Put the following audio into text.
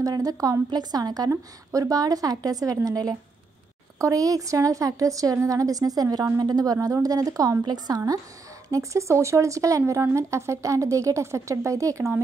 പറയുന്നത് കോംപ്ലെക്സ് ആണ്, കാരണം ഒരുപാട് ഫാക്ടേഴ്സ് വരുന്നുണ്ട് അല്ലേ? കുറേ എക്സ്റ്റേണൽ ഫാക്ടേഴ്സ് ചേർന്നതാണ് ബിസിനസ് എൻവിറോൺമെൻറ്റ് എന്ന് പറയുന്നത്. അതുകൊണ്ട് തന്നെ അത് കോംപ്ലെക്സ് ആണ്. Next, sociological environment affect and they get affected by the economic.